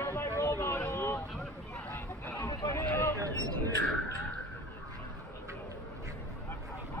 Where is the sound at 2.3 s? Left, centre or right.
Left.